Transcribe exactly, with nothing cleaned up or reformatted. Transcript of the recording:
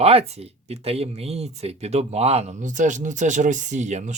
Під таємницею, під обманом. Ну це ж, ну це ж Росія. Ну.